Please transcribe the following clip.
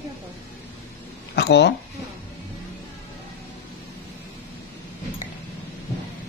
Ako?